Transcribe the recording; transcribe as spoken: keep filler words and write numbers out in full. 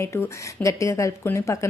గట్టిగా కలుపుకుని పక్కన.